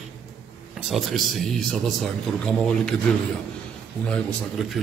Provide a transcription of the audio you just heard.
საწყისი ის, სადაცაა, იმიტომ რომ გამავალი კედელია, უნდა იყოს აკრეფილი.